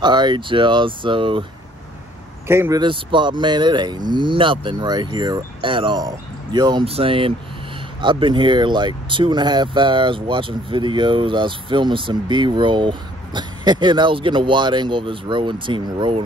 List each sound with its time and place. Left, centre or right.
0.0 s speech: centre
2.4 s speech: centre